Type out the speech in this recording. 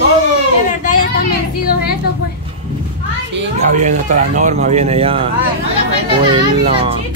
De verdad ya están vencidos estos, pues. Sí. Ya viene hasta la norma, viene ya. Huela.